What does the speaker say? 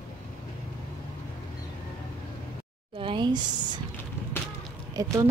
Guys, ito.